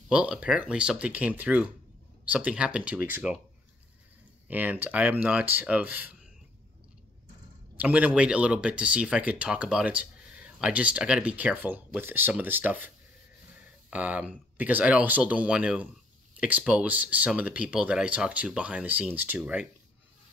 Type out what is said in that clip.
Well, apparently something came through. Something happened 2 weeks ago. And I am not of... I'm going to wait a little bit to see if I could talk about it. I got to be careful with some of the stuff. Because I also don't want to expose some of the people that I talk to behind the scenes too, right?